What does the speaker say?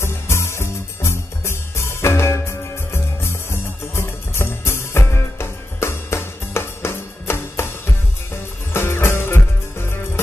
(no speech)